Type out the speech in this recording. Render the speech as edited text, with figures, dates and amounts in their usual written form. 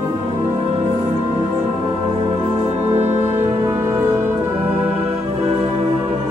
(no speech)